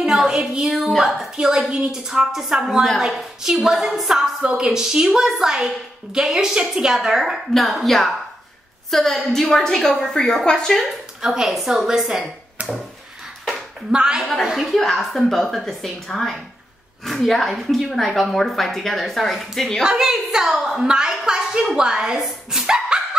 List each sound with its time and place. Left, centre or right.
0.0 s a woman's voice: centre
1.3 s a woman's voice: centre
11.1 s a woman's voice: centre
13.9 s a woman's voice: centre
14.2 s a woman's voice: centre
19.8 s a woman's voice: centre